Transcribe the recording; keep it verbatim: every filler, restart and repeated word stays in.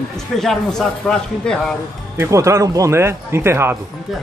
Despejaram num saco plástico e enterraram. Encontraram um boné enterrado. Enterrado.